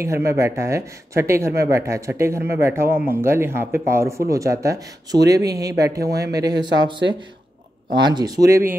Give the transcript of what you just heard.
घर में बैठा है, छठे घर में बैठा है। छठे घर में बैठा हुआ मंगल यहाँ पे पावरफुल हो जाता है। सूर्य भी यहीं बैठे हुए हैं मेरे हिसाब से, हाँ जी, सूर्य भी।